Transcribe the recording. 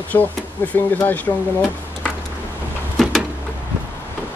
Tough, my fingers ain't strong enough.